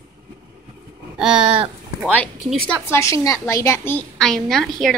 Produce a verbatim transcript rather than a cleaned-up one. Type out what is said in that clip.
Uh, what? Can you stop flashing that light at me? I am not here to